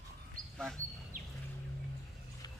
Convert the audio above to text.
มา